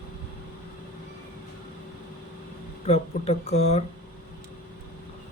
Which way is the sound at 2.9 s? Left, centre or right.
Left.